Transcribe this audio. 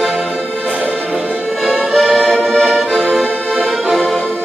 (no speech)